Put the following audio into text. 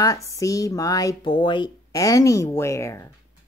See my boy anywhere.